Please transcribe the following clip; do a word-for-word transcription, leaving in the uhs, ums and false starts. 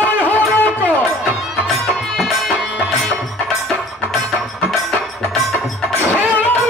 को।